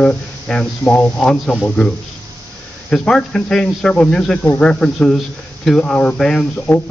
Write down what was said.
and small ensemble groups. His march contains several musical references to our band's